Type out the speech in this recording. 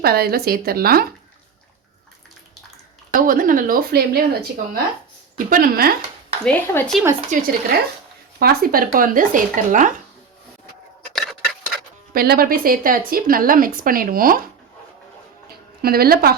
இப்போ அதை இதில் சேர்த்துடலாம். ஸ்டவ் வந்து நல்லா லோ ஃப்ளேம்லேயே வந்து வச்சுக்கோங்க. இப்போ நம்ம வேக வச்சு மசிச்சு வச்சுருக்கிற பாசி பருப்பை வந்து சேர்த்துடலாம். இப்போ எல்லா பருப்பையும் சேர்த்தாச்சு. இப்போ நல்லா மிக்ஸ் பண்ணிவிடுவோம். அந்த வெள்ளை.